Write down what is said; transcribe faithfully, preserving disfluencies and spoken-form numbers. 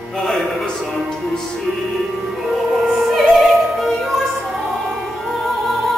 I have a song to sing. Oh. Sing me your song.